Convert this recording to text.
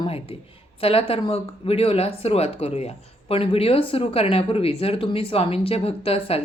माहिती. चला तर मग व्हिडिओला सुरुवात करूया. पण व्हिडिओ सुरू करण्यापूर्वी जर तुम्ही स्वामींचे भक्त असाल.